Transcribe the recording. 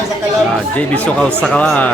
JB Sokal Sakalan.